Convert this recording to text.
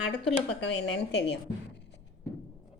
அடுத்துள்ள பக்கம் என்னன்னு தெரியும்.